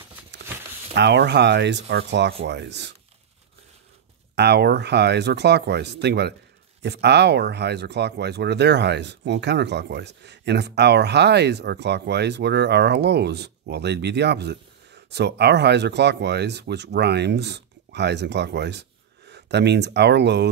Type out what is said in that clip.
Our highs are clockwise. Our highs are clockwise. Think about it. If our highs are clockwise, what are their highs? Well, counterclockwise. And if our highs are clockwise, what are our lows? Well, they'd be the opposite. So our highs are clockwise, which rhymes, highs and clockwise. That means our lows